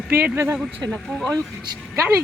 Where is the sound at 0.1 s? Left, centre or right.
Right.